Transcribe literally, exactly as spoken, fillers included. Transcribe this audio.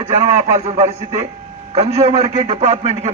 జనం ఆపాల్సిన పరిస్థితి. కన్జ్యూమర్ కి డిపార్ట్మెంట్ కి.